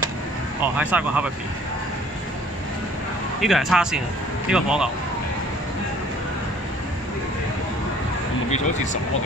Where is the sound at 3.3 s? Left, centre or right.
Centre.